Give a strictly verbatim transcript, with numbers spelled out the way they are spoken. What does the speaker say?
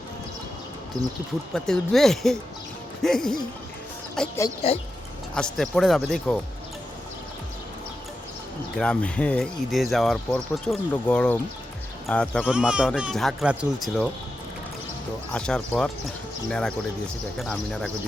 তুমি কি ফুটপাতে উঠবে? এই, এই, এই। আস্তে পড়ে যাবে দেখো। গ্রামে ঈদে যাওয়ার পর প্রচণ্ড গরম, আর তখন মাথা অনেক ঝাঁকড়া চুল ছিল, তো আসার পর ন্যাড়া করে দিয়েছি। দেখেন আমি ন্যাড়া করে।